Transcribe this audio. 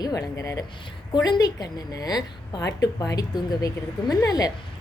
வழங்குறாரு. குழந்தை கண்ணனை பாட்டு பாடி தூங்க வைக்கிறதுக்கு முன்னால்.